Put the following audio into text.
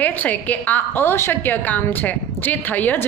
છે કે આ અશક્ય કામ છે જે થઈ જ.